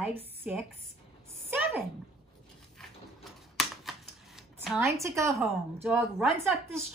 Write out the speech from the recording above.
6, 7. Time to go home. Dog runs up the